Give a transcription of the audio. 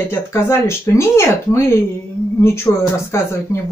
Отказались, что нет, мы ничего рассказывать не будем.